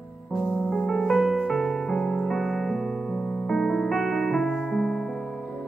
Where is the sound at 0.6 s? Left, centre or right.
Centre.